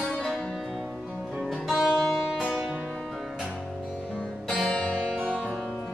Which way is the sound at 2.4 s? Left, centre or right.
Right.